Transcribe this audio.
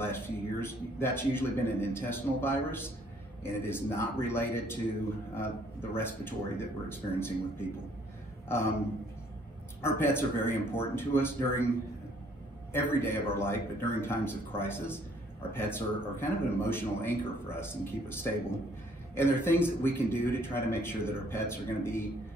Last few years, that's usually been an intestinal virus, and it is not related to the respiratory that we're experiencing with people. Our pets are very important to us during every day of our life, but during times of crisis, our pets are kind of an emotional anchor for us and keep us stable. And there are things that we can do to try to make sure that our pets are going to be